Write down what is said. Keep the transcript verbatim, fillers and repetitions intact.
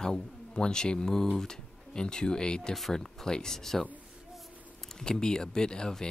How one shape moved into a different place. So it can be a bit of a